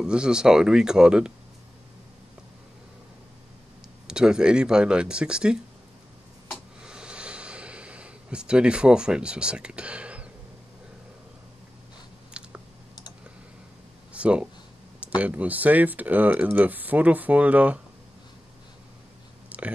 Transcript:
This is how it recorded. 1280 by 960 with 24 frames per second. So that was saved in the photo folder. I